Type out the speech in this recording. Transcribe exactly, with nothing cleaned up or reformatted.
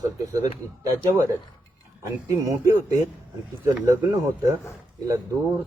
ते सगळं ती- त्याच्यावरच. आणि ती मोठी होते आणि तिचं लग्न होतं, तिला दूर.